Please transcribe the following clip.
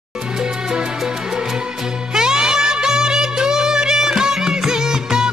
है अगर दूर मंजिल तो।